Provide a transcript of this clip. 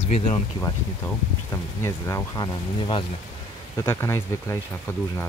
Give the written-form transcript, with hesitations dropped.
Z Biedronki właśnie tą, czy tam nie, z Auchana, no nieważne. To taka najzwyklejsza, podłużna.